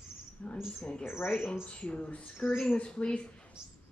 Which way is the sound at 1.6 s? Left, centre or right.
Left.